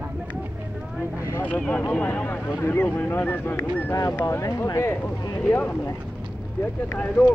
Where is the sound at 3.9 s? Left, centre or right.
Left.